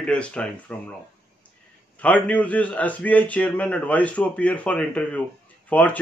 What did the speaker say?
Days time from now. Third news is SBI chairman advised to appear for interview for.